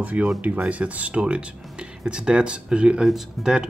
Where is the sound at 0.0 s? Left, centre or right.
Right.